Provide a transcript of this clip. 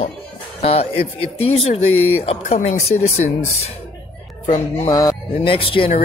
If these are the upcoming citizens from the next generation.